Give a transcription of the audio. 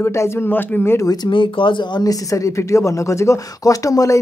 Advertisement must be made which may cause unnecessary effect। यो भन्न खोजेको कस्टमरलाई।